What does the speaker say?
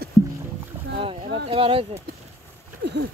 হ্যাঁ, এবার হয়েছে।